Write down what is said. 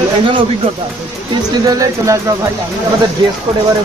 একজন অভিজ্ঞতা, টিপস নিতে হলে চলে আসবা ভাই। আমাদের ড্রেস কোড এবারে।